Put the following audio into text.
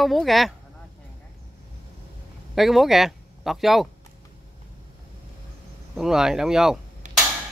Búa kìa. Đây cái búa kìa, tọt vô. Đúng rồi, đâm vô.